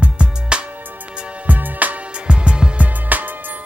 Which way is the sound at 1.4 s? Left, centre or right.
Right.